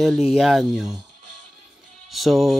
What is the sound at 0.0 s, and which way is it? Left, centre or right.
Speech, centre.